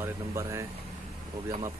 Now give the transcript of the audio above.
हमारे नंबर हैं वो भी हम आपको।